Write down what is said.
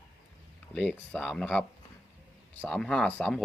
เลข 3 นะครับ 35 36